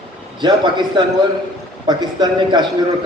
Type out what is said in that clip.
ज्या पाकिस्तानने काश्मीरवर.